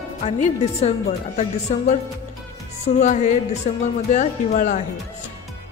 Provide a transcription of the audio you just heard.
आणि डिसेंबर. आता डिसेंबर सुरू आहे, डिसेंबरमध्ये हिवाळा आहे.